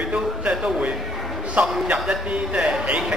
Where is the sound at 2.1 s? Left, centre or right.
Right.